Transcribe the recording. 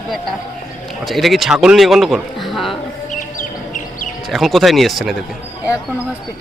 বেটা। আচ্ছা, এটা কি ছাগল নিয়ে গন্ডগোল? হ্যাঁ। আচ্ছা, এখন কোথায় নিয়ে এসছেন এদেরকে? এখন হসপিটাল।